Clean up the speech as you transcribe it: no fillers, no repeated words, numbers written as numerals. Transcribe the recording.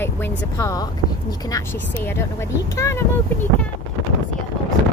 Windsor Park, and you can actually see, I don't know whether you can, I'm hoping you can see a horse.